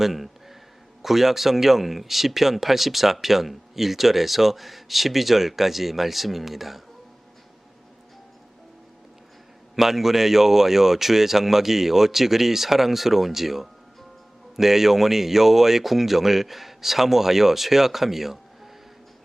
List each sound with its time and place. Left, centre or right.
0.0 s a sound: centre
1.0 s speech: centre
9.7 s speech: centre